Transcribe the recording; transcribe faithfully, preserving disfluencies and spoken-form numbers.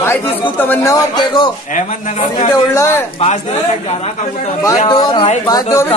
भाई जिसको तमन्ना हो अब देखो अहमद नगर उड़ रहा है, बाज दो तक जा रहा कबूतर। बात दो अभी, बात दो अभी।